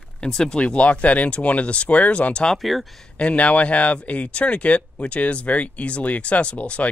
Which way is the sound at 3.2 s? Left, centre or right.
Left.